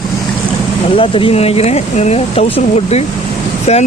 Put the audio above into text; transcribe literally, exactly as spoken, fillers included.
நல்லா தெரியும்னு நினைக்கிறேன். டவுசர் போட்டு ஃபேன்.